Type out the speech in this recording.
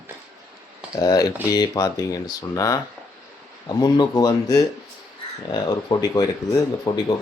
இப்படியே பார்த்தீங்கன்னு சொன்னால் முன்னுக்கு வந்து ஒரு போர்ட்டிகோ இருக்குது. இந்த போர்ட்டிகோ.